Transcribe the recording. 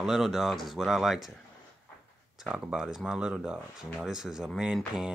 Little dogs is what I like to talk about. Is my little dogs. You know, this is a min pen.